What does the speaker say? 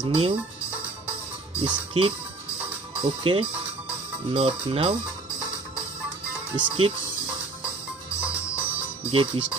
New, skip, okay, not now, skip, get started.